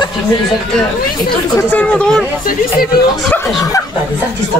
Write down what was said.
Filmer les acteurs et tout le côté tellement drôle. Spectaculaire a été ensuite ajouté par des artistes.